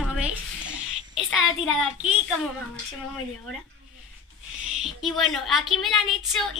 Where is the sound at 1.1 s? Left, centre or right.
Centre.